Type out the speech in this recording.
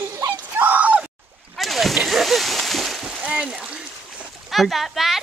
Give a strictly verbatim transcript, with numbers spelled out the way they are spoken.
It's cold! I do it. And no. Not that bad.